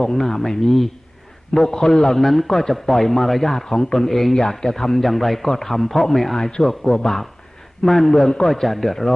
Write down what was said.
กหน้าไม่มี บุคคลเหล่านั้นก็จะปล่อยมารยาทของตนเองอยากจะทำอย่างไรก็ทำเพราะไม่อายชั่วกลัวบาป บ้านเมืองก็จะเดือดร้อน